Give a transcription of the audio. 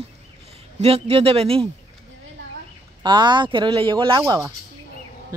¿De dónde venís? Ah, que hoy le llegó el agua, va.